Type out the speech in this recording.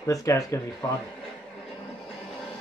This guy's gonna be fun.